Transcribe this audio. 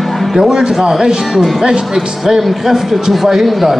Der ultrarechten und rechtsextremen Kräfte zu verhindern.